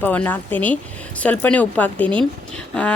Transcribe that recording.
ಹಾಕ್ತೀನಿ, ಸ್ವಲ್ಪನೇ ಉಪ್ಪು ಹಾಕ್ತೀನಿ.